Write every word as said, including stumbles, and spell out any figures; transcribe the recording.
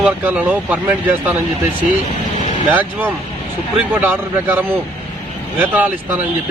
వర్కర్లను permanent చేస్తానని చెప్పేసి, maximum supreme court order ప్రకారము వేతనాలు ఇస్తానని చెప్పి.